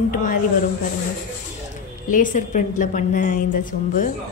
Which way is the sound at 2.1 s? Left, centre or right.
Left.